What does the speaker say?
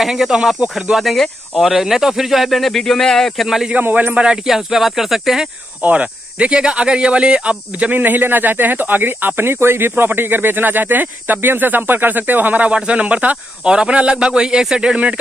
कहेंगे तो हम आपको खरीदवा देंगे, और नहीं तो फिर जो है मैंने वीडियो में खेतमाली जी का mobile number add किया है, उस पर बात कर सकते हैं। और देखिएगा, अगर ये वाली अब जमीन नहीं लेना चाहते हैं तो अगर अपनी कोई भी प्रॉपर्टी अगर बेचना चाहते हैं तब भी हमसे संपर्क कर सकते हो। हमारा व्हाट्सएप नंबर था और अपना लगभग वही 1 से 1.5 मिनट।